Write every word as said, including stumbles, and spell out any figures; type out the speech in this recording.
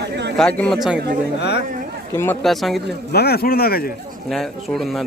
काय किंमत सांगितली त्यांनी? किंमत काय सांगितली? बघा, सोडून टाकायचे. नाही, सोडून नाही.